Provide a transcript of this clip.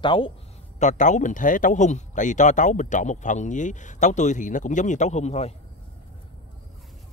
Trấu, tro trấu mình thế trấu hun, tại vì tro trấu mình trộn một phần với trấu tươi thì nó cũng giống như trấu hun thôi.